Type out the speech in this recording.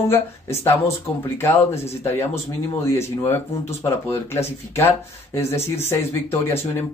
Estamos complicados, necesitaríamos mínimo 19 puntos para poder clasificar, es decir, 6 victorias y un empate.